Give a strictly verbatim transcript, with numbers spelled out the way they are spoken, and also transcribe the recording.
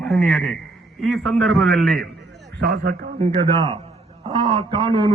ಮಹನೀಯರೇ, ಈ ಸಂದರ್ಭದಲ್ಲಿ ಶಾಸಕಾಂಗದ ಆ ಕಾನೂನು.